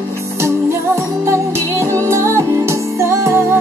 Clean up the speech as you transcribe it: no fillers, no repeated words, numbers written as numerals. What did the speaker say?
웃으며 반기는 너를 봤어.